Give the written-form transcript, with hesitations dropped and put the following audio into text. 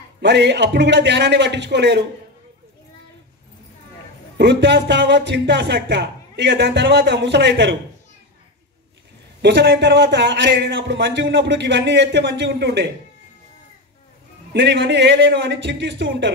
మరి అప్పుడు కూడా ధ్యానాన్ని పట్టించుకోలేరు. వృద్ధాస్తావ చింతాసక్త, ఇక దాని తర్వాత ముసలైతారు. ముసలైన తర్వాత అరే నేను అప్పుడు మంచిగా ఉన్నప్పుడు ఇవన్నీ చేస్తే మంచిగా ఉంటుండే, నేను ఇవన్నీ వేయలేను అని చింతిస్తూ ఉంటారు.